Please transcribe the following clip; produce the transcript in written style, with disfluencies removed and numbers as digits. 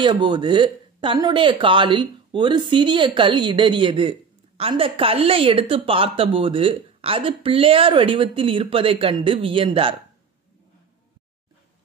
போது தன்னுடைய காலில் ஒரு சிறிய கல் இடறியது. அந்த கல்லை எடுத்து பார்த்தபோது அது பிள்ளையார் வடிவத்தில் இருப்பதைக் கண்டு வியந்தார்.